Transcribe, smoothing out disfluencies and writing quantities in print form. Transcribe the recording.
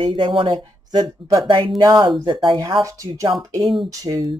They want to, but they know that they have to jump into